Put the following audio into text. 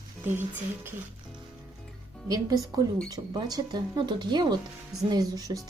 Дивіться, який. Він без колючок, бачите? Ну, тут є от знизу щось.